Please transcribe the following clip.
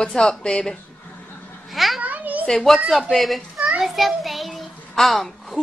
What's up, baby? Huh? Say, what's up, baby? What's up, baby? I'm cool.